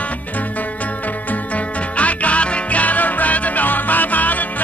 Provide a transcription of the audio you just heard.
I got to get a resident. My mother.